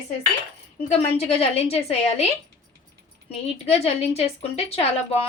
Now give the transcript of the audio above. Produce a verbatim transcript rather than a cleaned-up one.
వేసేసి ఇంకా మంచిగా జల్లించేసేయాలి. నీట్గా జల్లించేసుకుంటే చాలా బాగుంది.